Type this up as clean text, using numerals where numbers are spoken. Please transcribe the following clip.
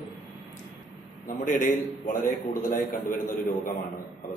നമ്മുടെ ഇടയിൽ വളരെ കൂടുതലായി കണ്ടുവരുന്ന ഒരു രോഗമാണ്.